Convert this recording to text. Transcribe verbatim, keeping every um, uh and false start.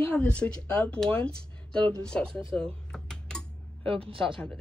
You have to switch up once, that'll do the stop sign, so it'll stop sign.